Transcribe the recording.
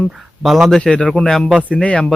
বাংলাদেশে এটার কোনো এম্বাসি নেই।